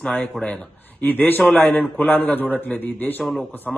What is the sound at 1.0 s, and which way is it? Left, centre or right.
A man's voice, left.